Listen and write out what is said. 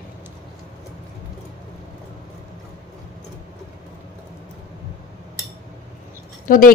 तो